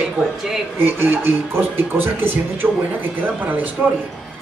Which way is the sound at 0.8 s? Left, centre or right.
Right.